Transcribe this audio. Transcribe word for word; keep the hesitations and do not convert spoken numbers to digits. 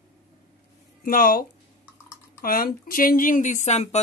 Now I am changing the sample.